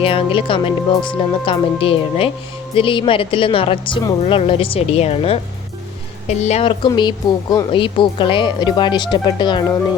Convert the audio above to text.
അറിയാമെങ്കിൽ comment ബോക്സിലൊന്ന് comment ചെയ്യണേ. ഇതിൽ ഈ മരത്തിൽ നിറച്ച് മുള്ളുള്ളൊരു ചെടിയാണ്. എല്ലാവർക്കും ഈ പൂക്കളെ ഒരുപാട് ഇഷ്ടപ്പെട്ട് കാണുമെന്ന്.